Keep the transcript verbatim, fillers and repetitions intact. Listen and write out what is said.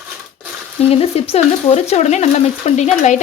நீங்கள் வந்து சிப்ஸை வந்து பொரிச்ச உடனே நல்லா மிக்ஸ் பண்ணிட்டீங்க. லைட்டாக.